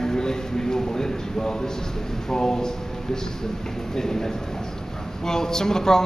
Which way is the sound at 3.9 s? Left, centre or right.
Centre.